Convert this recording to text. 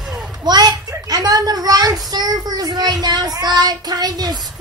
What? I'm on the wrong servers right now, so I kind of.